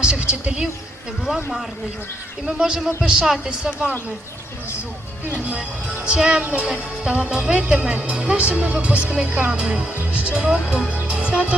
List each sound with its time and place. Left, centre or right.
0.0 s a woman's voice: centre
2.5 s speech: centre
6.1 s speech: centre
6.4 s speech: right
6.7 s speech: centre
11.1 s music: centre